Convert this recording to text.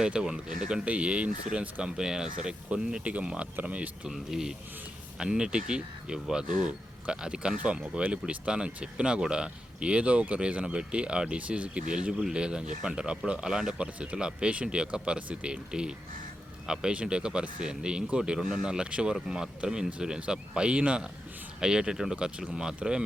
అయితే ఉండదు. ఎందుకంటే ఏ ఇన్సూరెన్స్ కంపెనీ అయినా సరే కొన్నిటికి మాత్రమే ఇస్తుంది, అన్నిటికీ ఇవ్వదు. అది కన్ఫర్మ్. ఒకవేళ ఇప్పుడు ఇస్తానని చెప్పినా కూడా ఏదో ఒక రీజన్ పెట్టి ఆ డిసీజ్కి ఇది ఎలిజిబుల్ లేదని చెప్పి అంటారు. అప్పుడు అలాంటి పరిస్థితుల్లో ఆ పేషెంట్ యొక్క పరిస్థితి ఏంటి? ఆ పేషెంట్ యొక్క పరిస్థితి ఏంది? ఇంకోటి, 2.5 లక్షల వరకు మాత్రమే ఇన్సూరెన్స్. ఆ పైన అయ్యేటటువంటి ఖర్చులకు మాత్రమే.